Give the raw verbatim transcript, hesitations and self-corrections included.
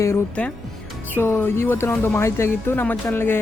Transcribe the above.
ಇರುತ್ತೆ. ಸೊ ಇದು ಇವತ್ತಿನ ಒಂದು ಮಾಹಿತಿಯಾಗಿತ್ತು. ನಮ್ಮ ಚಾನಲ್ಗೆ.